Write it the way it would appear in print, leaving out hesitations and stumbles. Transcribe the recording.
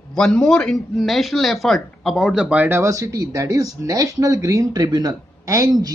One more international effort about the biodiversity, that is National Green Tribunal, NGT.